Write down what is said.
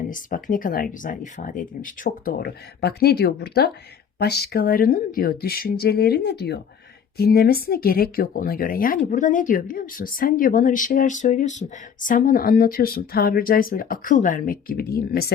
Bak ne kadar güzel ifade edilmiş. Çok doğru. Bak ne diyor burada? Başkalarının diyor düşüncelerini diyor dinlemesine gerek yok ona göre. Yani burada ne diyor biliyor musun? Sen diyor bana bir şeyler söylüyorsun. Sen bana anlatıyorsun. Tabiri caizse böyle akıl vermek gibi diyeyim. Mesela.